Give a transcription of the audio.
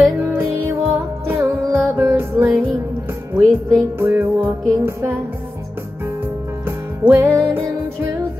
When we walk down Lover's Lane, we think we're walking fast, when in truth